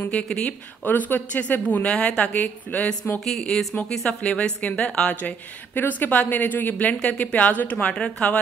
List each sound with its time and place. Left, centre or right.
0.1 s speech: centre
0.8 s speech: left
3.3 s speech: centre
4.2 s speech: centre